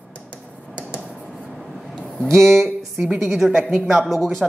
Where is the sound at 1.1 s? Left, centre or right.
Centre.